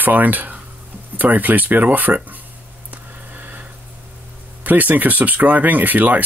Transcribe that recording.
Find. Very pleased to be able to offer it. Please think of subscribing if you like